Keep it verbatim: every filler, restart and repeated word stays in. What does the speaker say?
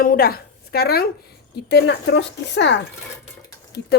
Mudah. Sekarang kita nak terus kisar. Kita